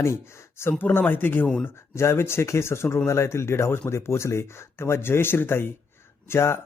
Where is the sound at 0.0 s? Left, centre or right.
Left.